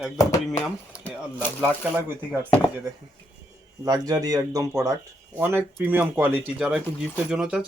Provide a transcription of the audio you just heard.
একদম প্রিমিয়াম। আল্লাহ, black colour কই থেকে আসছে? এই যে দেখেন, লাক্সারি একদম প্রোডাক্ট, অনেক প্রিমিয়াম কোয়ালিটি। যারা একটু গিফটের জন্য চাচ্ছে।